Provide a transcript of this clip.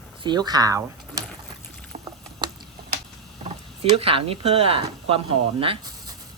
ซีอิ๊วขาว ซีอิ๊วขาวนี่เพื่อความหอมนะ